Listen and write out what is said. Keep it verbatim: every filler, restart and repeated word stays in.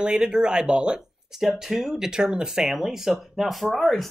It or eyeball it. Step two, determine the family. So now for our example,